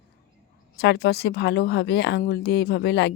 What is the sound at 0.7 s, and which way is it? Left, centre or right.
Speech, left.